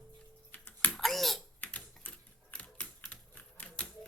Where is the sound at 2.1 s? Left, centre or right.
Centre.